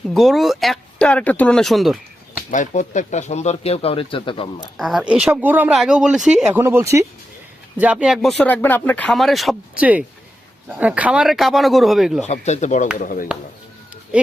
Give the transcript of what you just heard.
গরু একটা আরেকটা তুলনায় সুন্দর। ভাই, প্রত্যেকটা সুন্দর, কেউ কারোর ইচ্ছাতে কম না। আর এইসব গরু আমরা আগেও বলেছি, এখনো বলছি যে আপনি এক বছর রাখবেন, আপনার খামারে সবচেয়ে খামারে কাঁপানো গরু হবে এগুলো। সবচাইতে বড় গরু হবে এগুলো।